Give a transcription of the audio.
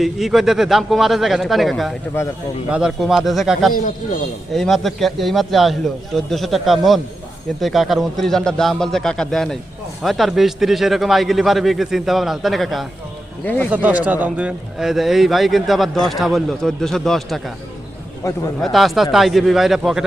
ই করে দিতেছে, দাম কমাতেছে কাকা, তাই না কাকা? এটা বাজার কম। বাজার কমাতেছে কাকা। এইমাত্র আসলো 1400 টাকা মন, কিন্তু এই কাকার 29 ঘন্টার দাম বলতে কাকা দেয় নাই, হয় তার 20-30 এরকম আই গেলি পারে বিক্রি চিন্তা ভাবনা, তাই না কাকা? আচ্ছা 10টা দাম দেবেন। এই ভাই কিন্তু আবার 10টা বললো, 1410 টাকা। হয়তো আস্তে আস্তে আই গেবি ভাইরা পকেটে।